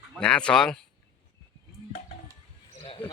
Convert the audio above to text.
หนาสอง